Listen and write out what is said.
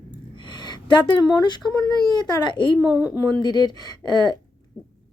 তাদের মনস্কামনা নিয়ে তারা এই মন্দিরের।